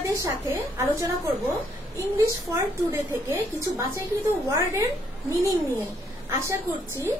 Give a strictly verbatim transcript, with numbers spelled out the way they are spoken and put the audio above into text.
সাথে আলোচনা করব English for today থেকে কিছু বাছাইকৃত ওয়ার্ডের মিনিং নিয়ে। আশা করছি।